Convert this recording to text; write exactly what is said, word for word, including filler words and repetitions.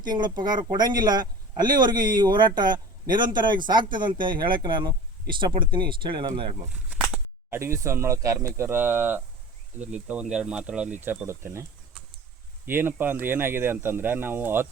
ತಿಂಗಳ ಪಗಾರ ಕೊಡಂಗಿಲ್ಲ. ಅಲ್ಲಿವರೆಗೂ ಈ ಹೋರಾಟ ನಿರಂತರವಾಗಿ ಸಾಗ್ತದಂತೆ ಹೇಳಕ್ಕೆ ನಾನು ಇಷ್ಟಪಡ್ತೀನಿ. ಇಷ್ಟು ಹೇಳಿ ನನ್ನ ಎರಡು ಮಾತು. ಅಡವಿ ಸೋನ್ಮಳ ಕಾರ್ಮಿಕರ ಇದರಲ್ಲಿ ಒಂದೆರಡು ಮಾತಾಡಲು ಇಚ್ಛೆಪಡುತ್ತೇನೆ. ಏನಪ್ಪ ಅಂದ್ರೆ, ಏನಾಗಿದೆ ಅಂತಂದ್ರೆ, ನಾವು.